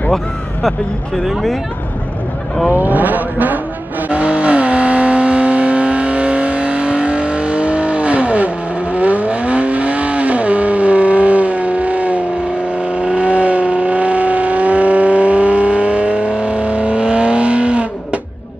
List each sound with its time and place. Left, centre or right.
0.1 s speech: centre
2.7 s a sound: right
4.1 s vehicle: right